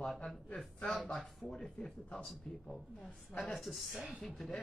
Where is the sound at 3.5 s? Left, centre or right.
Centre.